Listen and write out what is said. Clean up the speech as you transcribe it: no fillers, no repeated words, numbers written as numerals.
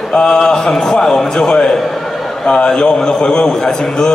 很快我们就会有我们的回归舞台，请们多多。